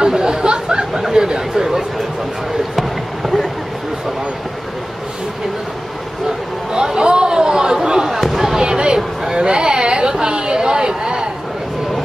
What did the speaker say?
一两只一道炒，就18个。哦，哎，要听一道。